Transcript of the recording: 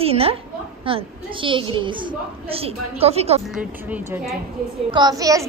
Na? She agrees. Coffee literally judging. Coffee has.